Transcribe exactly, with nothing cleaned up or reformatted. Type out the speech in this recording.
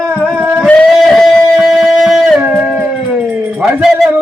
వైశాల్యం.